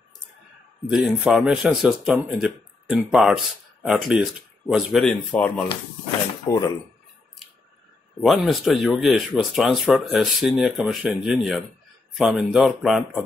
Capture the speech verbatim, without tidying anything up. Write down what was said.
The information system in, the, in parts, at least, was very informal and oral. One Mister Yogesh was transferred as senior commercial engineer from Indore plant of